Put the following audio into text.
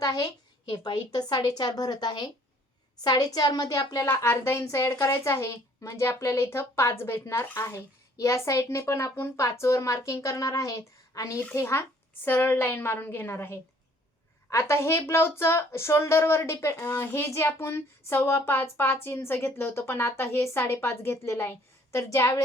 आहे. हे पहा, इथं 4.5 भरत आहे. 4.5 मध्ये आपल्याला अर्धा इंच ॲड करायचं आहे, म्हणजे आपल्याला इथं 5 भेटणार आहे. या साईडने पण आपण 5वर मार्किंग करणार आहेत आणि इथे हा सरळ लाईन मारून घेणार आहे. आता हे ब्लाऊजचं शोल्डरवर डिपेंड, हे जे आपण 5.25 5 इंच घेतलं होतं, पण आता हे 5.5 घेतलेलं आहे. तर ज्यावेळेस